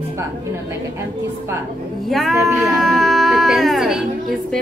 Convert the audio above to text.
Spot, like an empty spot. Yeah. The density is very.